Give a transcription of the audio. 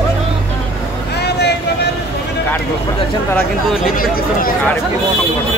যাচ্ছেন তারা কিন্তু লিফলেট বিতরণ করছে। সংগঠন।